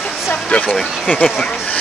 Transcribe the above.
Definitely.